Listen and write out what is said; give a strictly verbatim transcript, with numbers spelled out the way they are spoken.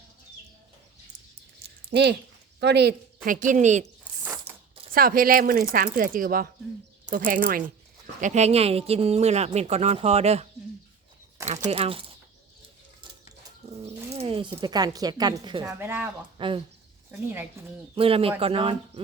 นี่ตัวนี้ให้กินนี่ เช้าเพลแรกมื้อหนึ่งสามเถื่อจือบ่ ตัวแพงหน่อยนี่แต่แพงใหญ่นี่กินมื้อละเม็ดก่อนนอนพอเด้อ อ่ะถือเอา โอ้ยสิไปการเขียดกันเขิด สามเวลาบ่ เออ แล้วนี่อะไรกิน มื้อละเม็ดก่อนนอน